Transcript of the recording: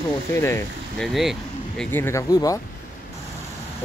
So, Szene. Nee, nee, wir gehen da rüber.